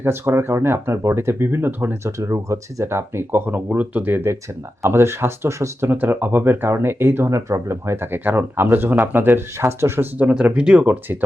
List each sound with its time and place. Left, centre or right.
0.0 s speech: right
2.1 s speech: right
5.9 s speech: right
10.2 s speech: centre